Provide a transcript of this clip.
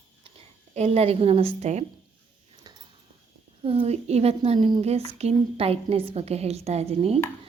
ಎಲ್ಲರಿಗೂ ನಮಸ್ತೆ. ಇವತ್ತು ನಾನು ನಿಮಗೆ ಸ್ಕಿನ್ ಟೈಟ್ನೆಸ್ ಬಗ್ಗೆ ಹೇಳ್ತಾ ಇದ್ದೀನಿ.